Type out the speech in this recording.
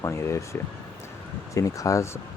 આપવાની રહેશે. જેની ખાસ.